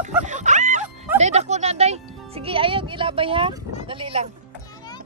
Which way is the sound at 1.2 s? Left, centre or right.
Right.